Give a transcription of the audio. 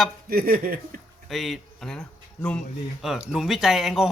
ไอ้อะไรนะหนุ่มวิจัยแอลกอ